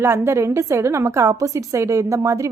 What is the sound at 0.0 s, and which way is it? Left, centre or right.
A woman's voice, right.